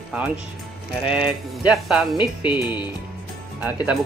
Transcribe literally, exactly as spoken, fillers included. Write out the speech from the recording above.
Pouch merek Java Mifi. Nah, kita buka.